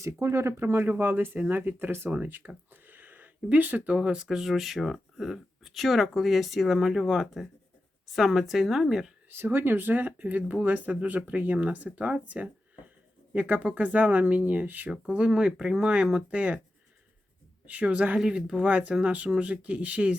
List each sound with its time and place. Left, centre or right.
0.0 s speech: right
0.6 s speech: right
2.0 s speech: right
2.8 s a sound: right
3.9 s speech: centre
9.3 s speech: right
17.7 s speech: right